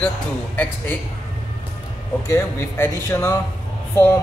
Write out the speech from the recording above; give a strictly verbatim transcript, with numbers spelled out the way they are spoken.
To X eight, okay, with additional four.